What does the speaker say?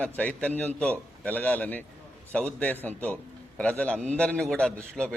చైతన్యంతో వెలగాలని సౌద్దేశంతో ప్రజలందరినీ కూడా దృష్టిలో.